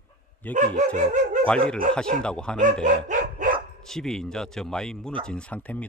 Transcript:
여기 저 관리를 하신다고 하는데 집이 이제 저 많이 무너진 상태입니다.